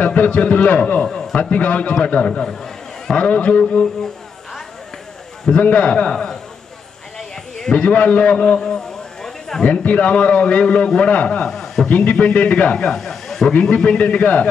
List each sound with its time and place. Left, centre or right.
0.0 s a man's voice: left
1.0 s a man's voice: centre
1.3 s a man's voice: left
3.2 s a man's voice: left
5.5 s a man's voice: left
7.2 s a sound: centre
7.8 s a man's voice: left
8.5 s a sound: centre
9.6 s a man's voice: left; by 11.9 s centre
12.0 s a man's voice: centre
12.7 s a man's voice: centre; by 14.5 s left